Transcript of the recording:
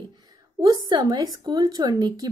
उस समय स्कूल छोड़ने की।